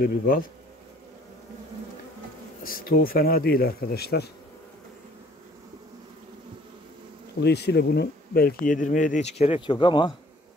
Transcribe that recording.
Bir bal. Stoğu fena değil arkadaşlar. Dolayısıyla bunu belki yedirmeye de hiç gerek yok ama.